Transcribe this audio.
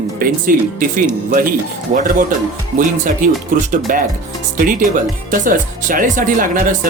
Pencil, tiffin, वही, water bottle, मुलींसाठी उत्कृष्ट bag, study table तसंच शाळेसाठी लागणारं.